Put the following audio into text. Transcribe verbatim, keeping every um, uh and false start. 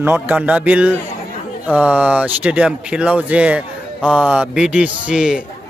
North गान्दाबिल स्टेडियाम फिल्डआव जे B D C.